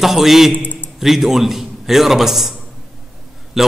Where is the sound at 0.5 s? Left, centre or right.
Left.